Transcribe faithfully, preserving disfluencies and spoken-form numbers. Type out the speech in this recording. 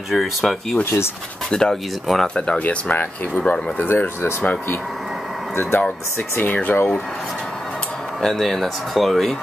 Drew Smokey, which is the doggy's, well, not that dog, yes, Mac. We brought him with us. There's the Smokey, the dog that's sixteen years old. And then that's Chloe.